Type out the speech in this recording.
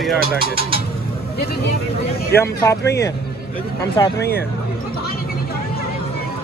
ये हटा के, ये हम साथ में ही हैं, हम साथ में ही हैं।